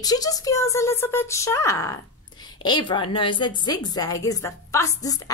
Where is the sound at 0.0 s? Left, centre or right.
Centre.